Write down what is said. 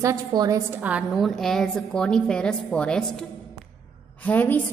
Such forests are known as coniferous forest. Heavy